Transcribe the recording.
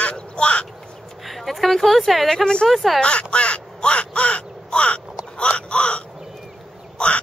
It's coming closer. They're coming closer.